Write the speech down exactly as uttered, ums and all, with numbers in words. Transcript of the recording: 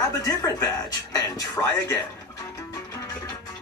Grab a different badge and try again.